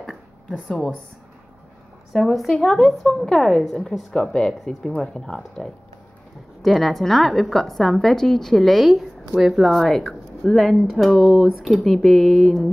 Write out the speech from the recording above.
The sauce. So we'll see how this one goes. And Chris has got a beer because he's been working hard today. Dinner tonight, we've got some veggie chili with like lentils, kidney beans,